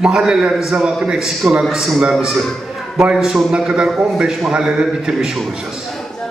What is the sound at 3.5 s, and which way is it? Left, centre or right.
A man's voice, right.